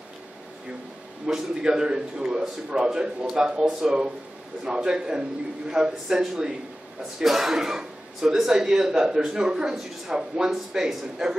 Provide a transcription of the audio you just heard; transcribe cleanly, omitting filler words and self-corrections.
You mush them together into a superobject. Well, that also is an object, and you have essentially a scale 3. So this idea that there's no recurrence, you just have one space, and